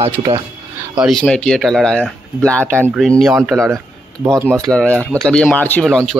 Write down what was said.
आ चुका है। और इसमें एक ये कलर आया है, black and green neon colour है, तो बहुत मस्त लग रहा है यार। मतलब ये मार्च ही में लॉन्च हुआ।